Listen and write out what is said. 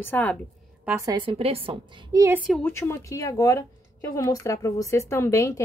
Sabe? Passa essa impressão. E esse último aqui agora, que eu vou mostrar pra vocês, também tem.